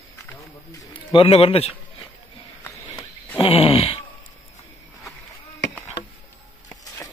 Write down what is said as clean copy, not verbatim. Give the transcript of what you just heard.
വരണ്ടേ വരണ്ടേ.